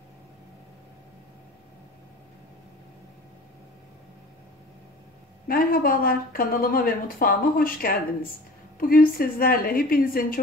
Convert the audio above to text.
Merhabalar, kanalıma ve mutfağıma hoş geldiniz. Bugün sizlerle hepinizin çok